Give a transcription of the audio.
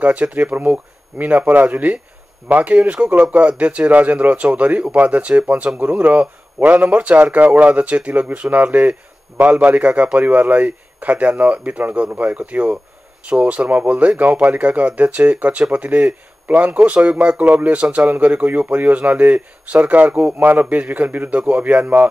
क्षेत्रीय प्रमुख मिना पराजुली, बाँके युनेस्को क्लबका अध्यक्ष राजेन्द्र चौधरी, उपाध्यक्ष पञ्चम गुरुङ र वडा नम्बर 4 का वडा अध्यक्ष तिलकवीर सुनारले बालबालिकाका परिवारलाई खाद्यान्न वितरण गर्नुभएको थियो। सो अवसरमा बोल्दै गाउँपालिकाका अध्यक्ष कक्षपतिले प्लानको सहयोगमा क्लबले सञ्चालन गरेको यो परियोजनाले सरकारको मानव बेचबिखन विरुद्धको अभियानमा।